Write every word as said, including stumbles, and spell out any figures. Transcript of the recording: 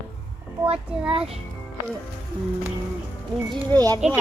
પાંચ વાગે. બીજું તો યાદ નહીં.